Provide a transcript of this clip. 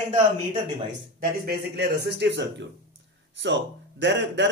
The meter device, that is basically a resistive circuit. So there